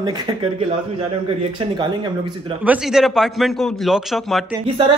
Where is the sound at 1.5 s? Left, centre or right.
Centre.